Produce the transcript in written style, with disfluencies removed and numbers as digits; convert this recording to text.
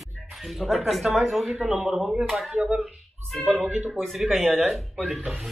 अगर कस्टमाइज होगी तो नंबर होंगे, बाकी अगर सिंपल होगी तो कोई से भी कहीं आ जाए, कोई दिक्कत नहीं।